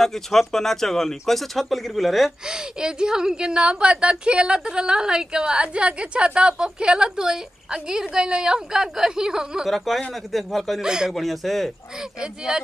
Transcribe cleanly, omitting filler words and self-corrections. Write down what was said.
कि छत पर ना चघलनी, कैसे छत पर गिर गेल रे? ए जी हमके ना पता, खेलत रहला लइकवा, जाके छता पर खेलत होई आ गिर गइल, हम का करी हम? तोरा कहे ना कि देखभाल करनी लड़का के बढ़िया से। ए जी।